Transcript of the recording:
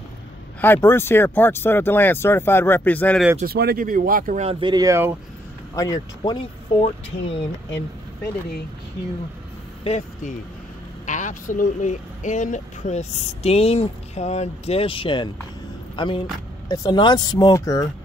Hi, Bruce here, Park Soto DeLand, certified representative. Just want to give you a walk around video on your 2014 Infiniti Q50. Absolutely in pristine condition. I mean, it's a non-smoker.